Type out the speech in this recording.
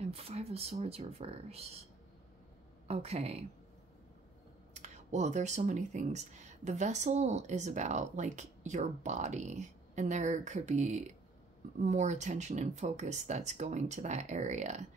And Five of Swords reverse. Okay. Whoa, there's so many things. The vessel is about like your body, and there could be more attention and focus that's going to that area.